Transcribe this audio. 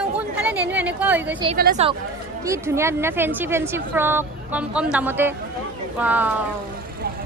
কোনফালে নেনো এনেকুৱা হৈ গৈছে। এইফালে চাওক, কি ধুনীয়া ধুনীয়া fancy fancy frock কম কম দামতে। ৱাও।